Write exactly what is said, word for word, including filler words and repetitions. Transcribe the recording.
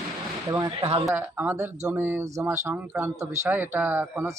এবং একটা হাজার আমাদের জমি জমা সংক্রান্ত বিষয়, এটা কোনো।